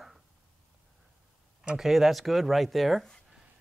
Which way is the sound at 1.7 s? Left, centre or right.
Centre.